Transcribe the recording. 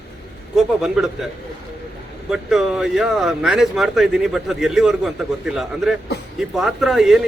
ಕೋಪ ಬಂದ್ಬಿಡುತ್ತೆ. But yeah, manage ಮಾಡ್ತಾ ಇದ್ದೀನಿ. ಬಟ್ ಅದು ಎಲ್ಲಿವರೆಗೂ ಅಂತ ಗೊತ್ತಿಲ್ಲ. ಅಂದ್ರೆ ಈ ಪಾತ್ರ ಏನಿದೆ.